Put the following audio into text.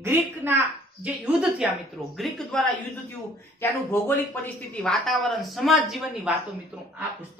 ગ્રીકના જે યુદ્ધ થયા મિત્રો, ગ્રીક દ્વારા યુદ્ધ થયું, ત્યાંનું ભૌગોલિક પરિસ્થિતિ, વાતાવરણ, સમાજ જીવનની વાતો મિત્રો આ પુસ્તક.